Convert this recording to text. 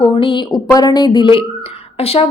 कोणी उपरणे दिले. अशा.